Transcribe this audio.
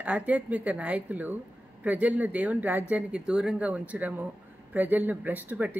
ఆధ్యాత్మిక నాయకులు ప్రజలను దేవుని రాజ్యానికి దూరంగా ఉంచడము, ప్రజలను భ్రష్టు పట్టి.